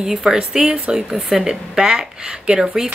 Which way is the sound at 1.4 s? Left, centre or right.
Centre.